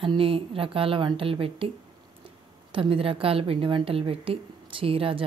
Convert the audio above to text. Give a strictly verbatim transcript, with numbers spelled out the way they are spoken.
అన్ని రకాల వంటలు పెట్టి, తొమ్మిది రకాల పిండి వంటలు పెట్టి, చీర.